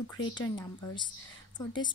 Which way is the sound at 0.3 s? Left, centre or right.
Centre.